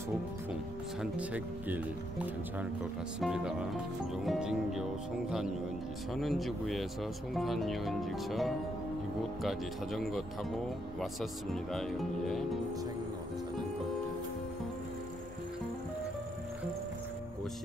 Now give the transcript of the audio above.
소풍 산책길 괜찮을 것 같습니다. 용진교 송산유원지 선운지구에서 송산유원지처 이곳까지 자전거 타고 왔었습니다. 여기에 산책로 자전거길. 꽃이.